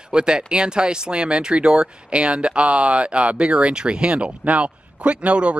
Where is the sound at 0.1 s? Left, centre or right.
Right.